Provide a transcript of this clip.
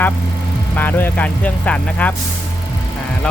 ครับ มาด้วยอาการเครื่องสั่นนะครับ เรา